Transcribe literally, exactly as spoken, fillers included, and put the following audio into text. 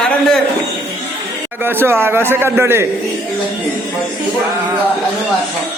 ആരുണ്ട്? ആഘോഷം ആഘോഷം കണ്ടോളി.